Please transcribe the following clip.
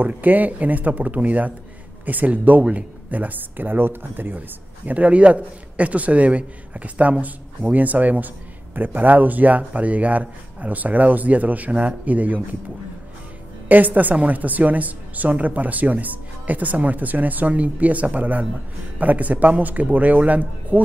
¿Por qué en esta oportunidad es el doble de las Kelalot anteriores? Y en realidad esto se debe a que estamos, como bien sabemos, preparados ya para llegar a los sagrados días de Rosh Hashanah y de Yom Kippur. Estas amonestaciones son reparaciones, estas amonestaciones son limpieza para el alma, para que sepamos que Boré Olam